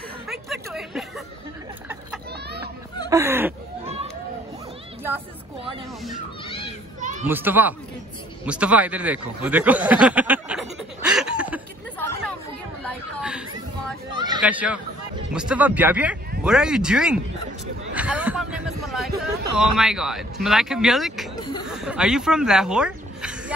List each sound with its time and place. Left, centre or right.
0.3 s a sound: centre
2.3 s hubbub: right
3.1 s speech: centre
3.8 s chatter: centre
6.4 s children playing: centre
7.0 s children playing: right
7.2 s speech: centre
8.5 s a sound: centre
14.1 s a sound: centre
14.4 s speech: centre
17.9 s a sound: centre
20.4 s speech: centre